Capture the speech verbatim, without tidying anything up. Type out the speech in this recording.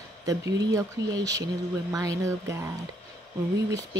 The beauty of creation is a reminder of God. When we respect